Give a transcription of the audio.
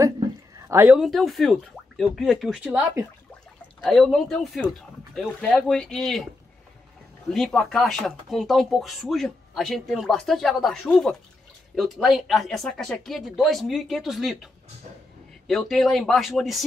Aí eu não tenho filtro. Eu crio aqui os tilápia. Aí eu não tenho filtro. Eu pego e limpo a caixa quando tá um pouco suja. A gente tem bastante água da chuva. Essa caixa aqui é de 2.500 litros. Eu tenho lá embaixo uma de